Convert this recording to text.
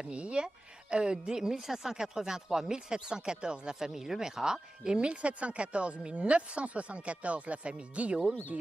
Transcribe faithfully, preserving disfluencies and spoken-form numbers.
Famille, euh, mille cinq cent quatre-vingt-trois mille sept cent quatorze la famille Lemérat et mille sept cent quatorze mille neuf cent soixante-quatorze la famille Guillaume.